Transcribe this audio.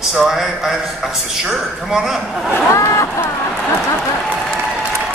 So I said, sure, come on up.